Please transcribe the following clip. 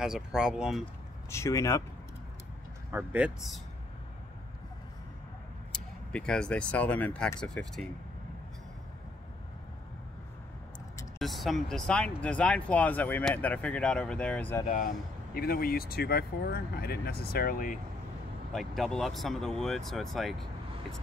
Has a problem chewing up our bits because they sell them in packs of 15. There's some design flaws that we made that I figured out over there is that even though we used 2x4, I didn't necessarily like double up some of the wood, so it's like it's